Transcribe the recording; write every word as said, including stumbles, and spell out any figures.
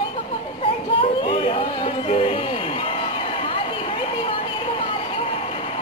Ito po si Sir Joey. Birthday ni Boss Joey. Happy birthday, Mami! Ano po pangalan niyo?